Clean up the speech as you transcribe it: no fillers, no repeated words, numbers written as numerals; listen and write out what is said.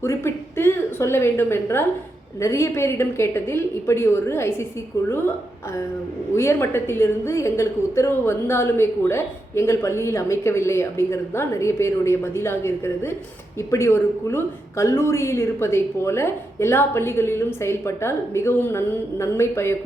குறிப்பிட்டு சொல்ல வேண்டும் என்றால், நிறைய பேரிடம் கேட்டதில் இப்படி ஒரு ஐசிசி குழு உயர்மட்டத்திலிருந்து எங்களுக்கு உத்தரவு வந்தாலுமே கூட எங்கள் பள்ளியில் அமைக்கவில்லை அப்படிங்கிறது தான் நிறைய பேருடைய பதிலாக இருக்கிறது. இப்படி ஒரு குழு கல்லூரியில் இருப்பதைப் போல எல்லா பள்ளிகளிலும் செயல்பட்டால் மிகவும் நன்மை பயக்கும்.